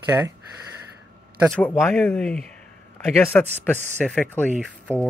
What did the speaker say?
Okay. That's what, why are they, I guess that's specifically for